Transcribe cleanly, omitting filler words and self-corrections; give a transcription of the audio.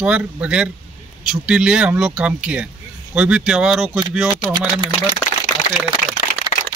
बगैर छुट्टी लिए हम लोग काम किए हैं। कोई भी त्यौहार हो, कुछ भी हो, तो हमारे मेंबर आते रहते हैं।